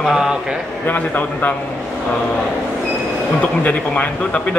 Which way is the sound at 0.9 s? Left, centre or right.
Left.